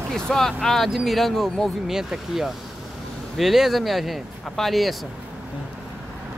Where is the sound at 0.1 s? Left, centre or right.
Centre.